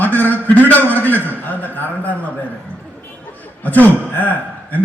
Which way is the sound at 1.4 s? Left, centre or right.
Left.